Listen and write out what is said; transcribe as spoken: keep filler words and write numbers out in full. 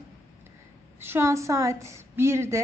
Şu an saat birde.